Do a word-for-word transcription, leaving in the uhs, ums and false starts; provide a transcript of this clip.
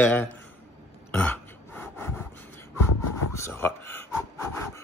Ah. So hot.